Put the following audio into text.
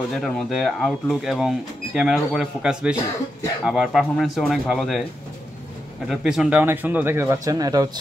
যেটার মধ্যে আউটলুক এবং ক্যামেরার উপরে ফোকাস বেশি, আবার পারফরমেন্সও অনেক ভালো দেয়। এটার পিছনটা অনেক সুন্দর দেখতে পাচ্ছেন। এটা হচ্ছে।